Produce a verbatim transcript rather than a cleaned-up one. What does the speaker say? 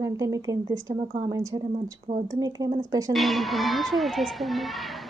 అంటే మీకు ఎంత ఇష్టమో కామెంట్ చేయడం మర్చిపోవద్దు. మీకు ఏమైనా స్పెషల్ మూమెంట్ ఉందా షేర్ చేసుకోండి.